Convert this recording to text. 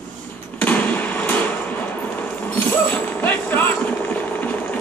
Thanks, Doc!